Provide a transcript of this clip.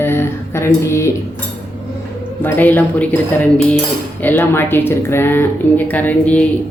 கரண்டி, வடையெல்லாம் பொரிக்கிற கரண்டி எல்லாம் மாட்டி வச்சுருக்கிறேன். இங்கே கரண்டி.